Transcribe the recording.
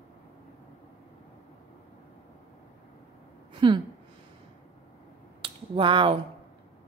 Wow.